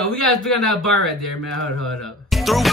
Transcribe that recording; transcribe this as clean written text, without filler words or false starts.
We gotta figure out that bar right there, man. Hold up. Through.